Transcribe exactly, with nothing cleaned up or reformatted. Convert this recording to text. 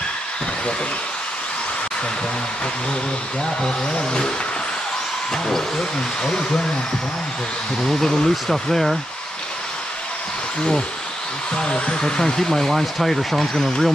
So Brian putting a little bit of a gap over Eddie. Now he's taking, Eddie's running on primes right now. Got a little bit of loose stuff there. Cool. I try and keep my lines tight or Sean's gonna reel.